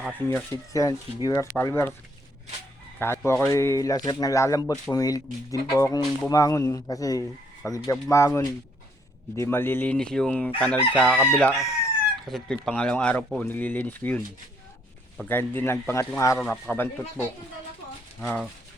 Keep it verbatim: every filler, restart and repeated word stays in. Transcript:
Mga senior citizens, viewers, followers. Kahit po ako'y lasap na lalambot, pumilit din po akong bumangon kasi pag hindi ako bumangon, hindi malilinis yung kanal sa kabila. Kasi ito yung pangalawang araw po, nililinis ko yun. Pagka hindi nagpangatlong araw, napakabantot po. Ah.